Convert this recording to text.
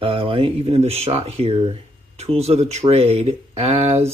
Even in the shot here, tools of the trade as